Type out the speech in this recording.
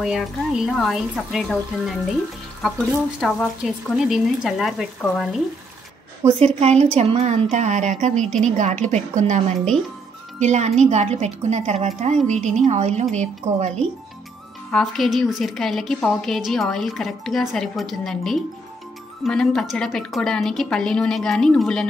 పోయాక ఇలా oil separate అవుతుందండి. అప్పుడు స్టవ్ ఆఫ్ చేసుకొని దీన్ని చల్లారి పెట్టుకోవాలి. ఉసిరికాయలు చెమ్మ అంతా ఆరాక వీటిని ఘాట్లు పెట్టుకుందామండి. ఇలా అన్ని ఘాట్లు పెట్టుకున్న తర్వాత వీటిని ఆయిల్లో వేపుకోవాలి. హాఫ్ కేజీ ఉసిరికాయలకి పావు కేజీ ఆయిల్ కరెక్ట్గా సరిపోతుందండి. మనం పచ్చడి పెట్టుకోవడానికి పల్లి నూనె కానీ నువ్వుల